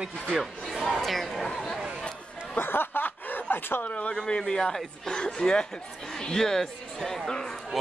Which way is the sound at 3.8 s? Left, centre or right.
Left.